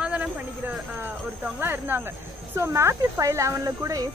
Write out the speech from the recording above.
சமாதானம் பண்ணிக்கிற ஒருத்தவங்களா இருந்தாங்க. ஸோ மேத்யூ 5:11 கூட.